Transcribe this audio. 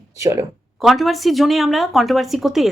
চলো, কন্ট্রোভার্সি জোনে আমরা কন্ট্রোভার্সি করতে।